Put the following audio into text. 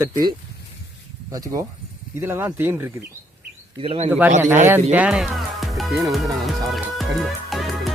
தட்டு வச்சுக்கோ. இதில் தான் தேன் இருக்குது. இதில் தான் நீங்கள் இங்க பாருங்க, நயன் பார்த்தீங்கன்னா தெரியும். தேனு. இந்த தேனை வந்து நாங்கள் வந்து சாப்பிடுறோம். கடியில.